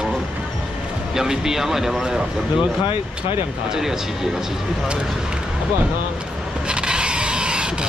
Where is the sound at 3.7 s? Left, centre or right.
Centre.